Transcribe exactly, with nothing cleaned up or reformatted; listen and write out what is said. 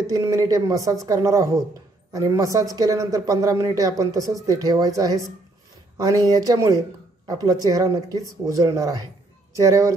तीन मिनिटे मसाज करणार आहोत आणि मसाज केल्यानंतर पंधरा मिनिटे आपण तसंच ते ठेवायचं आहे आणि याच्यामुळे आपला चेहरा नक्कीच उजळणार आहे. चेहऱ्यावर.